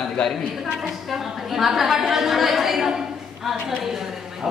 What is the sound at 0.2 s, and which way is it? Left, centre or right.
Speech, left.